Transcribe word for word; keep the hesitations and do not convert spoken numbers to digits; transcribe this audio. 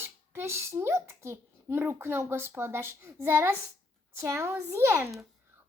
Pyszniutki, mruknął gospodarz. Zaraz cię zjem.